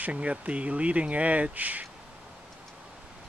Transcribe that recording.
At the leading edge.